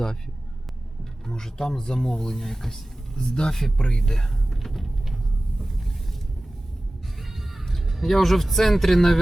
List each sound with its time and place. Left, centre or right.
1.3 s speech: centre
4.5 s a sound: centre
5.5 s boat: centre
7.7 s music: centre
8.0 s speech: centre